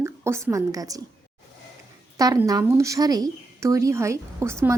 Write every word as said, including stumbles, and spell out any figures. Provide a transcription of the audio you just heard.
ওসমান গাজী। তার নাম অনুসারেই তৈরি হয় ওসমান।